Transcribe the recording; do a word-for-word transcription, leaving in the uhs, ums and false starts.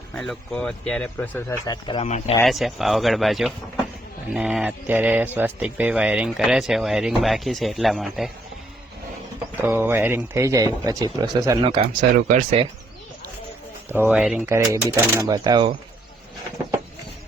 અમે લોકો અત્યારે પ્રોસેસર સેટ કરવા માટે આવ્યા છે પાવાગઢ બાજુ અને અત્યારે સ્વસ્તિકભાઈ વાયરિંગ કરે છે. વાયરિંગ બાકી છે એટલા માટે, તો વાયરિંગ થઈ જાય પછી પ્રોસેસરનું કામ શરૂ કરશે. તો વાયરિંગ કરે એ બી તમને બતાવો.